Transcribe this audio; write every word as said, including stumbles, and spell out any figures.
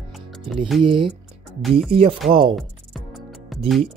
اللي هي die Ehefrau، die.